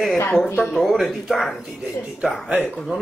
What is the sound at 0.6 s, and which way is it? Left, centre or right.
Speech, left.